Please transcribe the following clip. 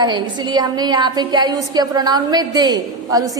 है, इसलिए हमने यहाँ पे क्या यूज किया प्रोनाउन में? दे। और उसी।